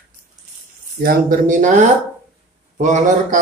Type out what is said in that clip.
Yang berminat Bohler